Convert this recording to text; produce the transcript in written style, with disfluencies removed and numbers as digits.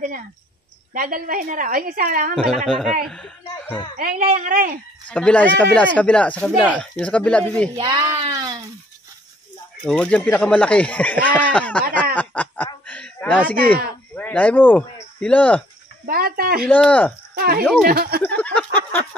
Na. Dadalwahin na raw. Ay, isa lang, malaki-laki. Ay, ilayang are. Sa kabila, sa kabila, sa kabila, sa kabila. Yung sa kabila, bibi. Yan. Oh, wag yan pinakamalaki. Yan, bata. Ya, sige. Lahi mo. Hila. Bata. Hila. Yo.